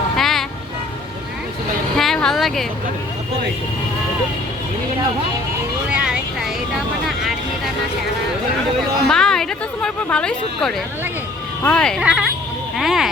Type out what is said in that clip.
হ্যাঁ হ্যাঁ, ভালো লাগে। মা, এটা তো তোমার উপর ভালোই স্যুট করে। হয়, হ্যাঁ।